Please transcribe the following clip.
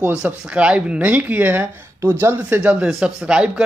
को सब्सक्राइब नहीं किए हैं तो जल्द से जल्द सब्सक्राइब कर।